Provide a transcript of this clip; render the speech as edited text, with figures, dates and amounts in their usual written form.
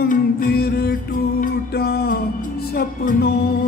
मंदिर टूटा सपनों।